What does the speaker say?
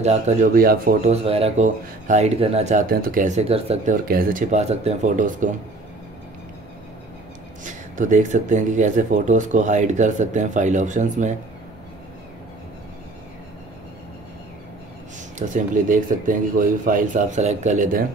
जाकर जो भी आप फ़ोटोज़ वगैरह को हाइड करना चाहते हैं तो कैसे कर सकते हैं और कैसे छिपा सकते हैं फ़ोटोज़ को। तो देख सकते हैं कि कैसे फ़ोटोज़ को हाइड कर सकते हैं फाइल ऑप्शंस में। तो सिंपली देख सकते हैं कि कोई भी फाइल्स आप सेलेक्ट कर लेते हैं।